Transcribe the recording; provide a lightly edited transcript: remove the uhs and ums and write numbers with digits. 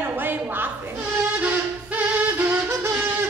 Away laughing.